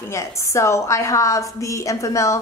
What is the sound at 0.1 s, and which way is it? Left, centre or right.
A woman's voice, left.